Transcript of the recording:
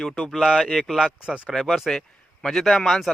यूट्यूबला 1 lakh subscribers आहे. म्हणजे त्या माणसाला.